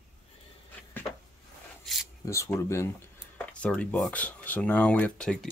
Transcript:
This would have been 30 bucks. So now we have to take the